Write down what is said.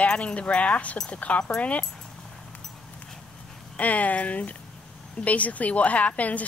Adding the brass with the copper in it. And basically what happens